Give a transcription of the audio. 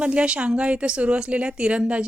मधल्या शांघाय इथं सुरू असलेल्या तिरंदाजी.